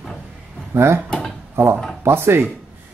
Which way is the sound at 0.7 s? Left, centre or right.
Right.